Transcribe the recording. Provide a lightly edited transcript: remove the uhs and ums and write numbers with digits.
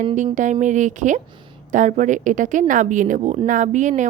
Standing টাইমে রেখে তারপরে এটাকে নাবিয়ে নেব। নাবিয়ে নেওয়া।